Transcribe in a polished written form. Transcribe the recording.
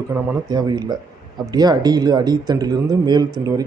கனமான தேவையில்லை. அப்படியே அடித்தண்டிலிருந்து மேல் தண்டு வரைக்கும்.